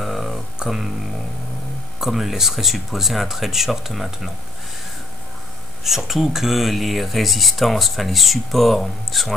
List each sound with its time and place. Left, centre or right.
0.0 s a sound: centre
0.6 s speech: centre
2.0 s speech: centre
5.9 s speech: centre